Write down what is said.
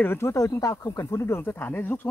Chúa tơ chúng ta không cần phun nước đường, tôi thả lên rút xuống.